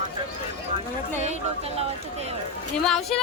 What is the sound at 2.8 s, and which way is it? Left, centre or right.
Speech, centre.